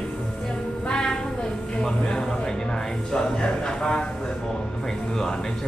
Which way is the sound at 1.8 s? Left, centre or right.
Centre.